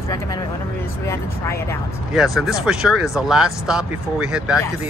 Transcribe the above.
Recommended by Oamaru, so we had to try it out. Yes, and this for sure is the last stop before we head back to the